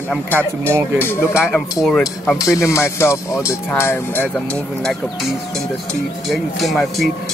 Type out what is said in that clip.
I'm Captain Morgan. Look, I am forward. I'm feeling myself all the time as I'm moving like a beast in the streets. Yeah, you see my feet.